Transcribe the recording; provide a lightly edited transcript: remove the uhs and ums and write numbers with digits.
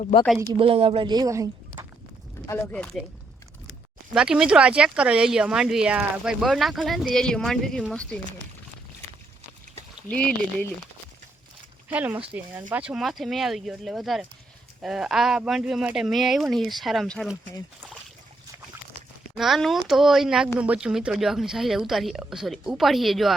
બાકાજી કી બોલાવ આપણે લેવા હે. હાલો ઘેર જાય. બાકી મિત્રો, આ ચેક કરો, લઈ લ્યો માંડવી. આ ભાઈ બળ નાખેલ હે ને તે લઈ લ્યો. માંડવી કેવી મસ્તી છે, લીલી લીલી હે ને, મસ્તી. અને પાછો માથે મેં આવી ગયો એટલે વધારે આ માંડવી માટે મેં આવ્યો ને એ સારામાં સારું છે એમ. નાનું તો એ નાગનું બચ્ચું મિત્રો, જો આખની સાહિલે ઉતારી, સોરી, ઉપાડીએ જો.